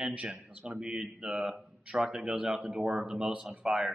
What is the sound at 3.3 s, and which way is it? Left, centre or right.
Speech, right.